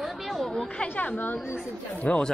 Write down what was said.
这边我看一下有没有日式酱。没有，我想。